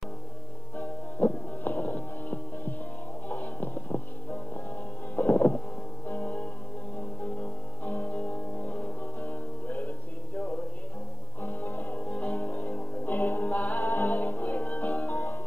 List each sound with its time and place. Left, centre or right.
0.7 s music: left
11.4 s music: left